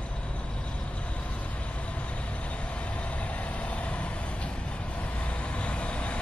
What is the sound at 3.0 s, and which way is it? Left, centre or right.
Vehicle, left.